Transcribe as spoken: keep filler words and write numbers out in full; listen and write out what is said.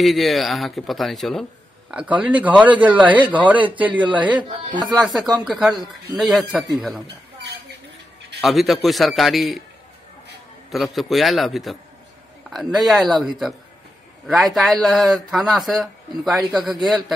जे अहाँके पता नहीं चलल? आ कहली नहीं, घरे गेल रही, घरे चलि गेल रही। पाँच लाख से कम के खर्च नहीं है, क्षति भेल हमरा। अभी तक कोई सरकारी तरफ से कोई आयल अभी तक? नहीं आयल अभी तक। राति आयल रहे थाना से, इंक्वायरी कऽ के गेल।